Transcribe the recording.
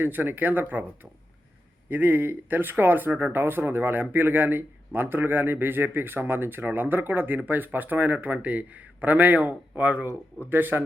కేంద్ర ప్రభుత్వం. ఇది తెలుసుకోవాల్సినటువంటి అవసరం ఉంది. వాళ్ళ ఎంపీలు కానీ, మంత్రులు కానీ, బీజేపీకి సంబంధించిన వాళ్ళందరూ కూడా దీనిపై స్పష్టమైనటువంటి ప్రమేయం వారు ఉద్దేశాన్ని.